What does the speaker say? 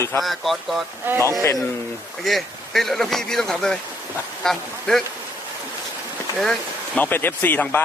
ครับ กอดกอด น้องเป็น โอเคเฮ้ยแล้วพี่ต้องทำได้ไหมอ่ะหนึ่งหนึ่ง น้องเป็น FC ทางบ้าน